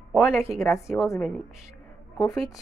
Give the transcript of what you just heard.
Olha que gracioso, minha gente. Confeitinho.